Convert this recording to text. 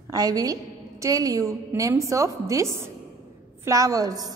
I will tell you names of these flowers.